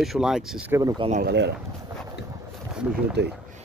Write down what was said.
Deixa o like, se inscreva no canal, galera. Tamo junto aí.